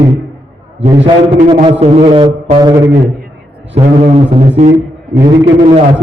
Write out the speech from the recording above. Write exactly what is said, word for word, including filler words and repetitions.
ಜಯಶಾಂತಲಿಂಗ ಮಹಾಸ್ವಾಮಿಗಳ ಪಾದಗಳಿಗೆ ಶರಣುಗಳನ್ನು ಸಲ್ಲಿಸಿ, ವೇದಿಕೆ ಮೇಲೆ ಆಸೀ.